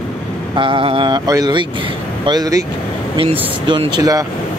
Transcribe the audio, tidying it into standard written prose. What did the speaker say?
Oil rig. Oil rig means doon sila.